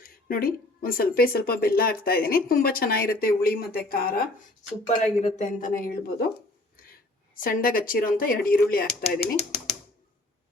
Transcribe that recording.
ನೋಡಿ, ಒಂದು ಸ್ವಲ್ಪ ಸ್ವಲ್ಪ ಬೆಲ್ಲ ಹಾಕ್ತಾ ಇದ್ದೀನಿ. ತುಂಬ ಚೆನ್ನಾಗಿರುತ್ತೆ, ಹುಳಿ ಮತ್ತು ಖಾರ ಸೂಪರಾಗಿರುತ್ತೆ ಅಂತಲೇ ಹೇಳ್ಬೋದು. ಸಣ್ಣದಾಗಿ ಹಚ್ಚಿರೋಂಥ 2 ಈರುಳ್ಳಿ ಹಾಕ್ತಾ ಇದ್ದೀನಿ.